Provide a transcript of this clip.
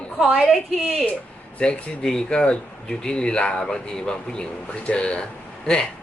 ขอให้ได้ที่ เซ็กที่ดีก็อยู่ที่ลีลาบางทีบางผู้หญิงเคยเจอนะเนี่ย